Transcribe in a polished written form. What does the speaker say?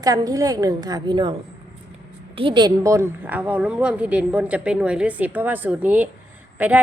กันที่เลข1ค่ะพี่น้อง ที่เด่นบนเอาร่วมๆที่เด่นบนจะเป็นหน่วยหรือ10เพราะว่าสูตรนี้ไปได้